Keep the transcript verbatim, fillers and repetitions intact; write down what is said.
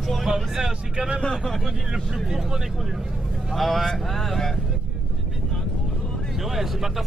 C'est quand même le crocodile le plus court qu'on ait connu. Ah ouais, ouais. C'est vrai, c'est pas ta